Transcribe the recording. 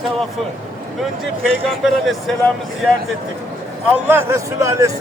Tavafı. Önce Peygamber Aleyhisselam'ı ziyaret ettik. Allah Resulü Aleyhisselam.